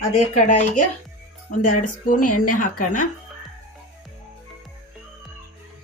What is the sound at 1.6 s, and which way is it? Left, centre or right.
Speech, left.